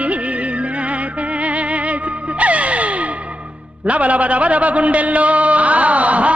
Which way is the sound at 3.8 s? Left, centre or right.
Right.